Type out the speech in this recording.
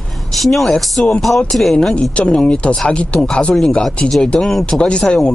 신형 X1 파워트레인은 2.0L 4기통 가솔린과 디젤 등 두 가지 사양으로